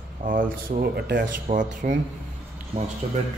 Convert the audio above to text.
Also attached bathroom, master bedroom.